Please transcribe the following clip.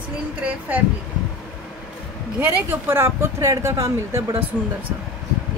Muslin crepe fabric है। घेरे के ऊपर आपको थ्रेड का काम मिलता है बड़ा सुंदर सा।